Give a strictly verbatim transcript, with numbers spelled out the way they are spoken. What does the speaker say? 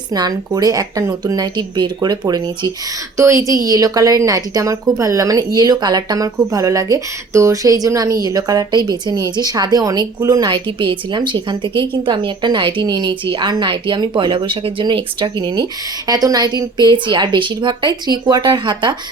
স্নান করে একটা নতুন নাইটি বের করে পরে নিয়েছি। তো এই যে ইয়েলো কালারের নাইটিটা আমার খুব ভালো লাগে, মানে ইয়েলো কালারটা আমার খুব ভালো লাগে, তো সেই জন্য আমি ইয়েলো কালারটাই বেছে নিয়েছি। সাদে অনেকগুলো নাইটি পেয়েছিলাম, সেখান থেকেই কিন্তু আমি একটা নাইটি নিয়ে নিয়েছি। আর নাইটি আমি পয়লা বৈশাখের জন্য এক্সট্রা কিনে নিই, এত নাইটি পেয়েছি। আর বেশিরভাগটাই থ্রি কোয়ার্টার হাতা।